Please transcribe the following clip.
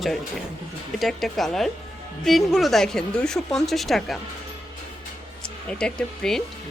এটা একটা কালার, প্রিন্টগুলো দেখেন, 250 টাকা। এটা একটা প্রিন্ট।